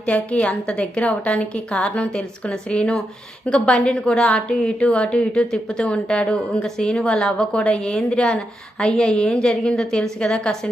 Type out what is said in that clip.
ఆదిత్యకి అంత దగ్గర అవటానికి కారణం తెలుసుకున్న శ్రీను ఇంకా బండిని కూడా అటు ఇటు అటు ఇటు తిప్పుతూ ఉంటాడు. ఇంకా శ్రీను వాళ్ళ అవ్వ కూడా ఏందిరా అయ్యా ఏం జరిగిందో తెలుసు కదా, కాస్త.